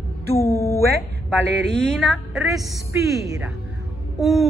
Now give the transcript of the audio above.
2, ballerina, respira. 1.